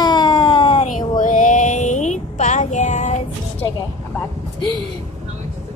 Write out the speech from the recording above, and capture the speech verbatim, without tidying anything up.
Anyway, bye guys. J K, I'm back.